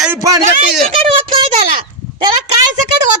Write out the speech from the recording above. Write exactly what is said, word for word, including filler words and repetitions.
पाणी जाते. काय सकट होत नाही त्याला, त्याला काय सकट होत.